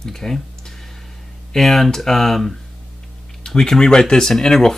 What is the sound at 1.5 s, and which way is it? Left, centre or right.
Speech, centre.